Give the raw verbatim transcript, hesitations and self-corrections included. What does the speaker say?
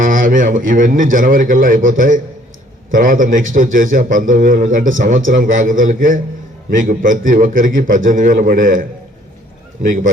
హామీ అమ- ఇవన్నీ జనవరి కల్లా అయిపోతాయి. తర్వాత నెక్స్ట్ వచ్చేసి ఆ పంతొమ్మిది వేలు అంటే సంవత్సరం కాకతలకే మీకు ప్రతి ఒక్కరికి పద్దెనిమిది వేలు పడే మీకు.